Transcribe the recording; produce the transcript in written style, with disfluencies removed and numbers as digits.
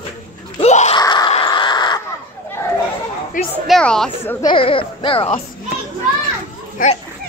They're awesome. They're awesome. All right.